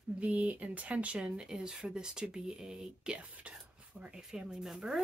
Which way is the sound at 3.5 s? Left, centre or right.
Centre.